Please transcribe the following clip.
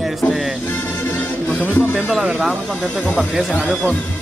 Pues estoy muy contento, la verdad, muy contento de compartir escenario con